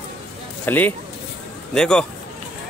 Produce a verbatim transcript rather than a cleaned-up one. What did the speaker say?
अली देखो।